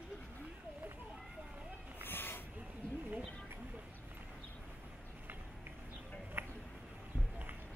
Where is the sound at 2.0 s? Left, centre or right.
Left.